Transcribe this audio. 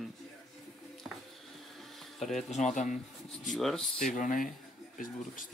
Tady je to znova ten Steelers. Ty vlny, Pittsburgh.